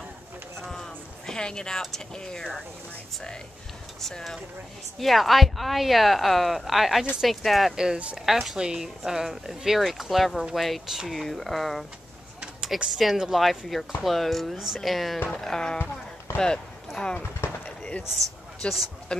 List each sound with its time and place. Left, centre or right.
0.6 s a sound: centre
2.1 s music: centre
4.0 s music: centre
4.9 s speech: centre
7.7 s speech: centre
8.3 s speech: centre
8.5 s speech: centre
15.3 s music: centre
16.3 s speech: centre
17.6 s a sound: left
18.6 s a man's voice: left